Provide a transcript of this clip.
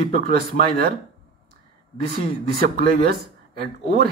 Pectoralis minor, this is the subclavius, and over